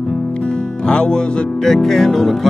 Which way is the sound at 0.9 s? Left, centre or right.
Centre.